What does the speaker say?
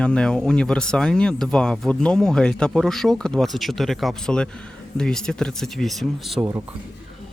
Нео універсальні, 2 в одному, гель та порошок, 24 капсули, 238,40.